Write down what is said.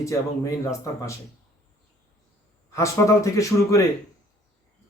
নিচে এবং মেইন রাস্তার পাশে। হাসপাতাল থেকে শুরু করে।